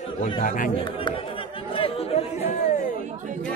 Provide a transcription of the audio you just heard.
Oldo agenge.